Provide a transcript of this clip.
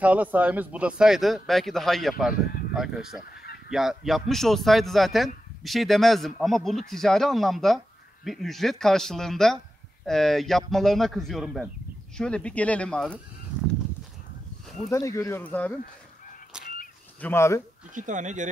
Tarla sahibimiz budasaydı belki daha iyi yapardı arkadaşlar. Ya yapmış olsaydı zaten bir şey demezdim ama bunu ticari anlamda bir ücret karşılığında yapmalarına kızıyorum ben. Şöyle bir gelelim abi. Burada ne görüyoruz abim? Cuma abi. İki tane.